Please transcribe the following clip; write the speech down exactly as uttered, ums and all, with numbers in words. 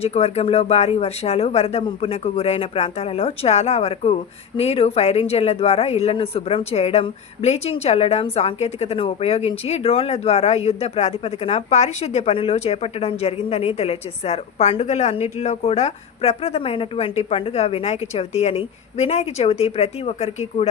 నియోజకవర్గంలో భారీ వర్షాలు, వరద ముంపునకు గురైన ప్రాంతాలలో చాలా వరకు నీరు ఫైర్ ఇంజన్ల ద్వారా ఇళ్లను శుభ్రం చేయడం, బ్లీచింగ్ చల్లడం, సాంకేతికతను ఉపయోగించి డ్రోన్ల ద్వారా యుద్ధ ప్రాతిపదికన పారిశుద్ధ్య పనులు చేపట్టడం జరిగిందని తెలియజేశారు. పండుగలు అన్నిటిలో కూడా ప్రప్రథమైనటువంటి పండుగ వినాయక చవితి అని, వినాయక చవితి ప్రతి ఒక్కరికి కూడా.